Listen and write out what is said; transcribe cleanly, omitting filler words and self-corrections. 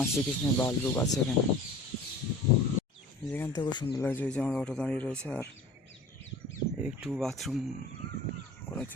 শ্রীকৃষ্ণের বালরূপ আছে এখানে। যেখান থেকে খুব সুন্দর লাগছে। ওই যে আমার অটো দাঁড়িয়ে রয়েছে, আর একটু বাথরুম করেছে।